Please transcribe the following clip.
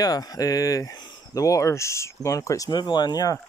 Yeah, the water's going quite smoothly, and yeah.